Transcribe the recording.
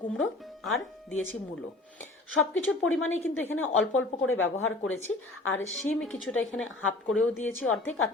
কুমড়ো আর দিয়েছি মূলো। সব কিছুর পরিমাণেই কিন্তু এখানে অল্প অল্প করে ব্যবহার করেছি। আর শিম কিছুটা এখানে হাফ করেও দিয়েছি অর্ধেক, আর